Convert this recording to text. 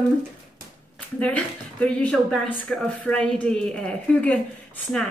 Their usual basket of Friday hygge snacks.